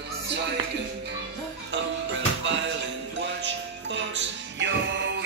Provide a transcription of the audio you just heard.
Tiger, umbrella, violin, watch, box, yo.